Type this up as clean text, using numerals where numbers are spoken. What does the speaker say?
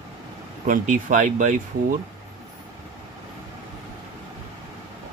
25 by 4।